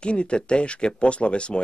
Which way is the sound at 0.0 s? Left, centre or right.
Left.